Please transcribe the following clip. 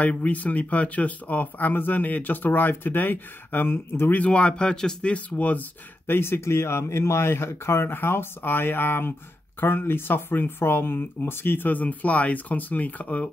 I recently purchased off Amazon. It just arrived today. The reason why I purchased this was basically in my current house, I am currently suffering from mosquitoes and flies constantly.